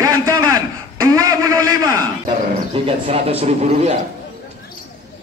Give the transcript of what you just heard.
Gantangan 25. Tiket Rp100.000.